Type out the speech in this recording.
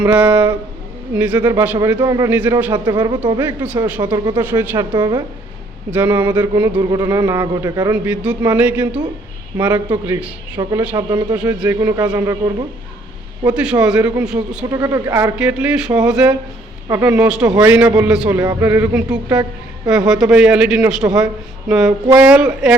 আমরা নিজেদের বাসা বাড়িতেও আমরা নিজেরাও সারতে পারবো, তবে একটু সতর্কতার সহিত সারতে হবে যেন আমাদের কোনো দুর্ঘটনা না ঘটে, কারণ বিদ্যুৎ মানেই কিন্তু মারাত্মক রিস্ক। সকলে সাবধানতার সহিত যে কোনো কাজ আমরা করব। অতি সহজ, এরকম ছোটোখাটো আর কেটলি সহজে আপনার নষ্ট হয়ই না বললে চলে। আপনার এরকম টুকটাক হয়তো বা এলইডি নষ্ট হয়, কয়েল।